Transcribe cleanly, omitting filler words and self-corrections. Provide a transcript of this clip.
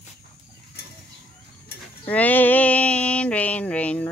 Rain, rain, rain.